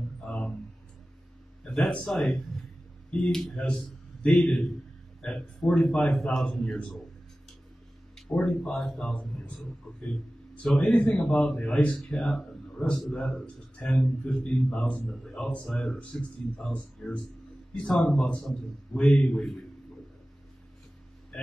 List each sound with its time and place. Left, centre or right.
0.2 s a sound: centre
1.6 s a man's voice: centre
8.3 s a man's voice: centre